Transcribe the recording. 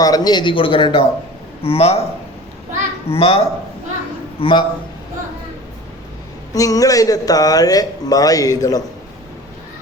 പറഞ്ഞ് എഴുതി കൊടുക്കണം കേട്ടോ. മ മ മ. നിങ്ങളതിന്റെ താഴെ മാ എഴുതണം.